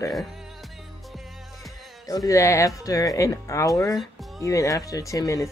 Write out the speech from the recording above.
Don't do that after an hour, even after 10 minutes.